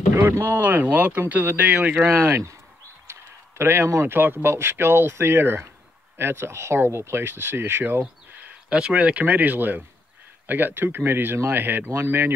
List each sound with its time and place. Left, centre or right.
0.1 s speech: right
0.6 s speech: right
1.7 s speech: right
2.0 s speech: right
8.6 s speech: centre; by 12.3 s right